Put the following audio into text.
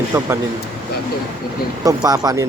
ต้มปลานิล ปลาต้ม ต้มปลาปลานิล